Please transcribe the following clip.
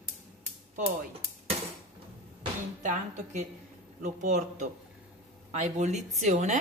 Poi, intanto che lo porto a ebollizione,